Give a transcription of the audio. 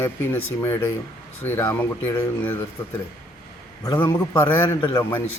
P നസീമയുടെയും Shri രാമൻകുട്ടിയുടെയും നേതൃത്വത്തിൽ ഇവിടെ നമുക്ക് പറയാനുണ്ടല്ലോ.